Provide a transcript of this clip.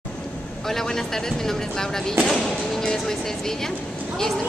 Hola, buenas tardes. Mi nombre es Laura Villa. Mi niño es Moisés Villa. Y estoy